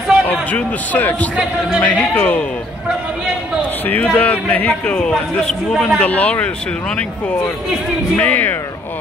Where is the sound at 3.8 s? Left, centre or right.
Left.